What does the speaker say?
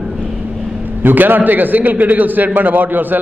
You cannot take a single critical statement about yourself.